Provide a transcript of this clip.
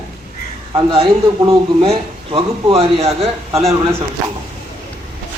அந்த 5 குழுவுக்குமே வகுப்பு வாரியாக தலைவர்களை செலக்ட் பண்ணுறோம்.